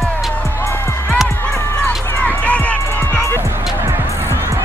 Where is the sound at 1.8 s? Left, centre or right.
Centre.